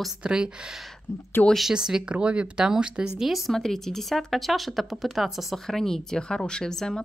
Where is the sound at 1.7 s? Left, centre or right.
Centre.